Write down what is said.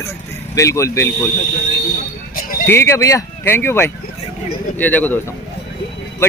बिल्कुल बिल्कुल ठीक है भैया, thank you भाई। ये देखो दोस्तों।